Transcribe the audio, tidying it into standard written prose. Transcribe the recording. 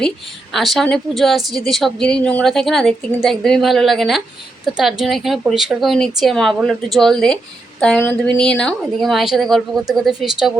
আর সামনে পুজো আসছে, যদি সব জিনিস নোংরা থাকে না, দেখতে কিন্তু একদমই ভালো লাগে না। তো তার জন্য এখানে পরিষ্কার করে নিচ্ছি। আর মা বললো একটু জল দে, তাই বললাম তুমি নিয়ে নাও। এদিকে মায়ের সাথে গল্প করতে করতে ফ্রিজটাও।